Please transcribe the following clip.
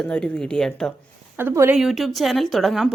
ഒരു വീഡിയോ കേട്ടോ. അതുപോലെ യൂട്യൂബ് ചാനൽ തുടങ്ങാൻ.